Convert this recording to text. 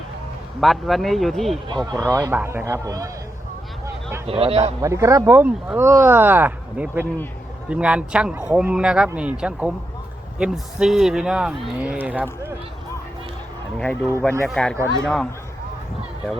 บัตรวันนี้อยู่ที่ 600 บาทนะครับผม 600 บาทสวัสดีครับผม เอออันนี้เป็นทีมงานช่างคมนะครับ นี่ช่างคม MC พี่น้องนี่ครับ อันนี้ให้ดูบรรยากาศก่อนพี่น้อง แต่